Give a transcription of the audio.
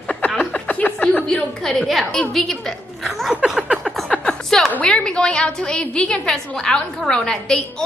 I'm gonna kiss you if you don't cut it out. A vegan So we're gonna be going out to a vegan festival out in Corona. They